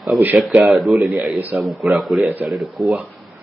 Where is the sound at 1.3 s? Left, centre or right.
Right.